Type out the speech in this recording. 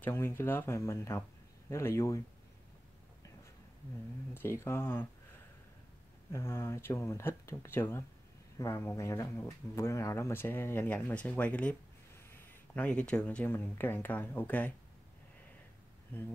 Trong nguyên cái lớp mà mình học rất là vui. Chỉ có chung là mình thích trong cái trường lắm. Và một ngày nào đó, bữa nào đó mình sẽ rảnh rảnh mình sẽ quay cái clip nói về cái trường cho mình các bạn coi, ok.